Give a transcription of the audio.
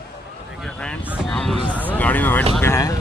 देखिए फ्रेंड्स, हम गाड़ी में बैठ चुके हैं।